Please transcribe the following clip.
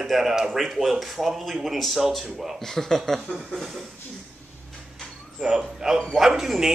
That rape oil probably wouldn't sell too well. So, why would you name